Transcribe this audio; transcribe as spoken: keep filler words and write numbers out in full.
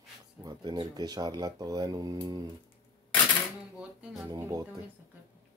Voy a tener que echarla toda en un... En un bote, no, En un bote. Voy a sacar.